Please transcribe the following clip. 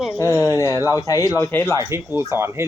เออเนี่ยเราใช้หลักที่ครูสอนให้